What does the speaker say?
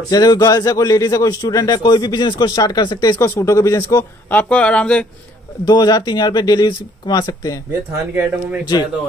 जैसे कोई गर्ल्स है, कोई लेडीज है, कोई स्टूडेंट है, कोई भी बिजनेस को स्टार्ट कर सकते हैं इसको, सूटों के बिजनेस को आपको आराम से 2000-3000 रुपये डेली कमा सकते हैं। भैया थान के आइटमों में एक फायदा हो।